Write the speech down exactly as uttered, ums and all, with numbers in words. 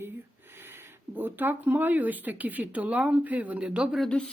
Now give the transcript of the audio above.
Бо так маю ось такі фітолампи, вони добре.